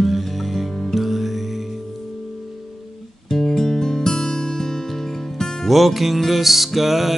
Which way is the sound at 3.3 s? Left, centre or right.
Centre.